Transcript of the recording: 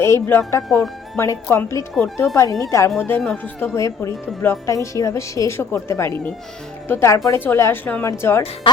এই ব্লগটা মানে কমপ্লিট করতেও পারিনি, তার মধ্যে আমি অসুস্থ হয়ে পড়ি, তো ব্লগটা আমি সেভাবে শেষও করতে পারিনি। তো তারপরে চলে আসলো আমার জ্বর।